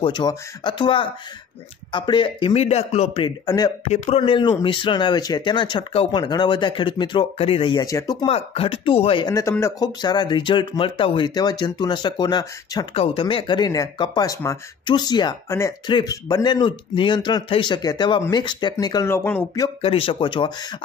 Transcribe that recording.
છો. અથવા આપણે ઇમિડાક્લોપ્રિડ અને ફિપ્રોનિલનું મિશ્રણ આવે છે, તેના છંટકાવ પણ ઘણા બધા ખેડૂત મિત્રો કરી રહ્યા છે. ટૂંકમાં ઘટતું હોય અને તમને ખૂબ સારા રિઝલ્ટ મળતા હોય તેવા જંતુનાશકોના છંટકાવ તમે કરીને કપાસમાં ચૂસિયા અને થ્રિપ્સ બંનેનું નિયંત્રણ થઈ શકે તેવા મિક્સ ટેકનિકલનો પણ ઉપયોગ કરી શકો છો.